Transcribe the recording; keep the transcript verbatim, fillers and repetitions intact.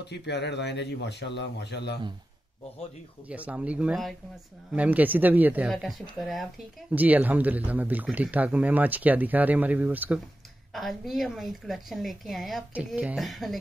बहुत ही प्यारा डिज़ाइन है जी, माशाल्लाह माशाल्लाह, बहुत ही जी अस्सलाम वालेकुम मैम। वालेकुम अस्सलाम। मैम कैसी तबीयत है? अल्लाह का शुक्र है, आप ठीक है? जी अल्हम्दुलिल्लाह, मैं बिल्कुल ठीक ठाक हूँ। मैम आज क्या दिखा रहे हैं हमारे व्यूअर्स को? आज भी हम ईद कलेक्शन लेके आए हैं आपके लिए।